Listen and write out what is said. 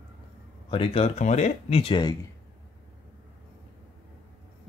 और एक आर्क हमारे नीचे आएगी।